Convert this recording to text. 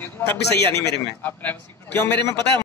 तब भी सही आनी मेरे में। क्यों मेरे में पता है।